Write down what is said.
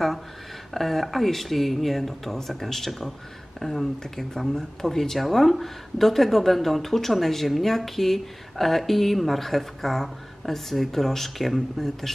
A jeśli nie, no to zagęszczę go, tak jak Wam powiedziałam. Do tego będą tłuczone ziemniaki i marchewka z groszkiem też.